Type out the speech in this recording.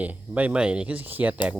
ใบไม้นี่คือสิเคลียร์แตก